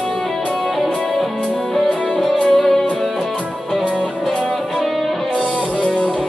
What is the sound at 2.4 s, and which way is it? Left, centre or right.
Music, centre.